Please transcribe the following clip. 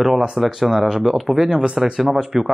Rola selekcjonera, żeby odpowiednio wyselekcjonować piłkarza.